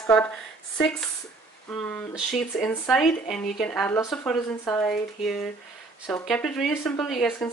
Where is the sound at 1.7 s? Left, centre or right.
Centre.